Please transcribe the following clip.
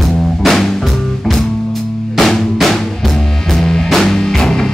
(no speech)